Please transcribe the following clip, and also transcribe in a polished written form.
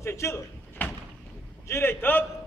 Sentido. Direita.